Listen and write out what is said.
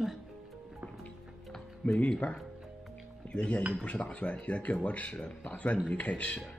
没有一半。原先你不吃大蒜，现在该我吃大蒜，你也开吃。